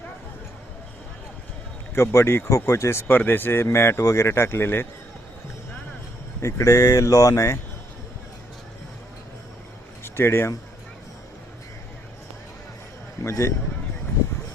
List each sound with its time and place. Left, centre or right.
2.0 s speech: left
3.1 s speech: left
6.4 s speech: left
10.0 s speech: left
13.2 s speech: left